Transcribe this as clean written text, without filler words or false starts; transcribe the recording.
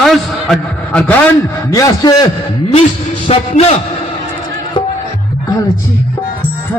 আর গান নিয়ে আসছে মিস স্বপ্না। ভালো।